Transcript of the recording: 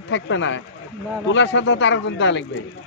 থাকবে না, তোলার সাথে সাথে আরেকজন দেওয়া লাগবে।